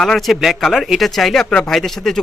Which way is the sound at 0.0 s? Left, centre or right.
Centre.